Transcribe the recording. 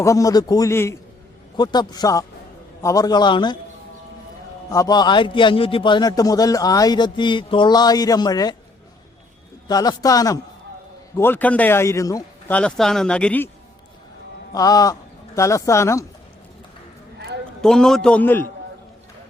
മുഹമ്മദ് കൂലി ഖുത്തബ് ഷാ അവർകളാണ്. അപ്പോൾ 1518 മുതൽ 1900 വരെ തലസ്ഥാനം ഗോൽക്കൊണ്ടയായിരുന്നു തലസ്ഥാന നഗരി. ആ തലസ്ഥാനം 91-ൽ.